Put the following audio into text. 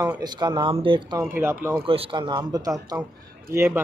इसका नाम देखता हूँ, फिर आप लोगों को इसका नाम बताता हूँ। ये।